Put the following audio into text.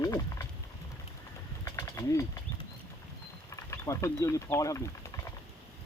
นี่ กว่าต้นเดียวนี่พอแล้วครับเนี่ย